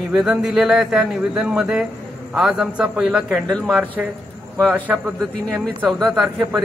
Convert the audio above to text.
निवेदन दिलेलं आहे. त्या निवेदनमध्ये आज आमचा पहिला कॅन्डल मार्च आहे. अशा पद्धतीने आम्ही 14 तारखेपर्यंत.